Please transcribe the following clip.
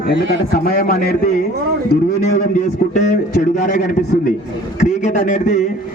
ఎందుకంటే సమయం అనేది దుర్వినియోగం చేసుకుంటే చెడుదారే కనిపిస్తుంది. క్రికెట్ అనేది.